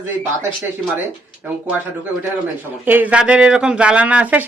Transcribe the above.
যে বাতাসটা এসে মারে এবং কুয়াশা ঢুকে, ওইটা হলো মেন সমস্যা। এই যাদের এরকম জানালা আছে।